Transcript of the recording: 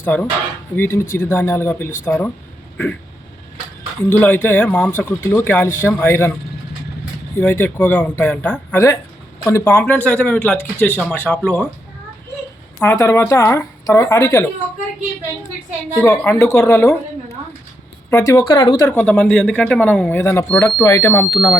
వీటిని చిరుధాన్యాలుగా పిలుస్తారు. ఇందులో అయితే మాంసకృతులు, కాల్షియం, ఐరన్ ఇవైతే ఎక్కువగా ఉంటాయంట. అదే కొన్ని పాంప్లెంట్స్ అయితే మేము ఇట్లా అతికిచ్చేసాం మా షాప్లో. ఆ తర్వాత అరికెలు, ఇగో అండుకొర్రలు ప్రతి ఒక్కరు అడుగుతారు కొంతమంది, ఎందుకంటే మనం ఏదైనా ప్రొడక్ట్ ఐటెం అమ్ముతున్నాం.